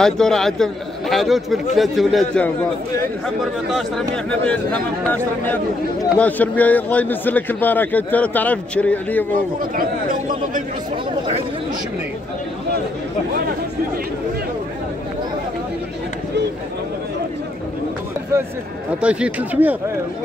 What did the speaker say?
هادو راه عندهم الحانوت من ثلاثة ولا تاهما. اللحم 1400، حنا بيع اللحم 1200. 1200. الله ينزل لك البركة، انت راه تعرف تشري عليهم هما. والله ما غيبيعوا السوق، والله ما غيبيعوا الجملين. عطيتي 300.